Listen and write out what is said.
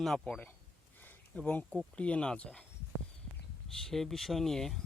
না পড়ে এবং কুকড়িয়ে না যায় সে বিষয় নিয়ে।